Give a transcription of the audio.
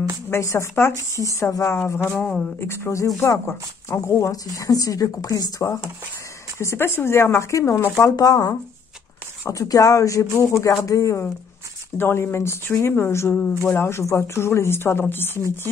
Ils savent pas si ça va vraiment exploser ou pas, quoi. En gros, hein, si j'ai bien compris l'histoire. Je sais pas si vous avez remarqué, mais on n'en parle pas, hein. En tout cas, j'ai beau regarder dans les mainstream, voilà, je vois toujours les histoires d'antisémitisme.